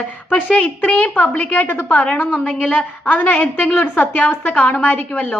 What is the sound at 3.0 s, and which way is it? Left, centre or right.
A woman's voice, left.